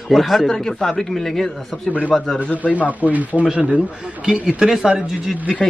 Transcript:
और हर तरह के फैब्रिक मिलेंगे। सबसे बड़ी बात रजत भाई, मैं आपको इन्फॉर्मेशन दे दूं कि इतने सारे चीज दिखाई।